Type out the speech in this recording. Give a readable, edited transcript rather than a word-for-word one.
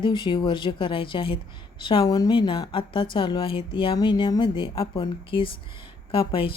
दिवशी वर्ज्य करायचे आहेत. श्रावण महिना आत्ता चालू आहेत. या महिन्यामध्ये आपण केस कापायचे.